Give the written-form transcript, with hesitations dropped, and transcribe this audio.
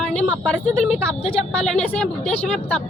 మా పరిస్థితులు మీకు అర్థం చెప్పాలనేసి ఉద్దేశమే తప్ప.